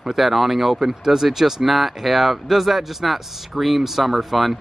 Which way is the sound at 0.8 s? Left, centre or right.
Centre.